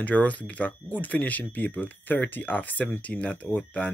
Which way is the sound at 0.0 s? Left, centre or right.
Left.